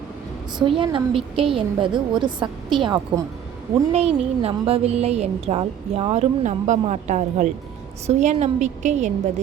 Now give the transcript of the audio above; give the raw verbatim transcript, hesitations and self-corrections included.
சுய நம்பிக்கை என்பது ஒரு சக்தியாகும். உன்னை நீ நம்பவில்லை என்றால் யாரும் நம்ப மாட்டார்கள். சுய நம்பிக்கை என்பது.